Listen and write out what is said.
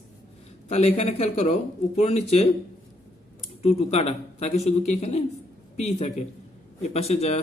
তাহলে এখানে খেয়াল করো, উপর নিচে টু টু কাটা থাকে, শুধু কি এখানে পি থাকে, এ পাশে যা।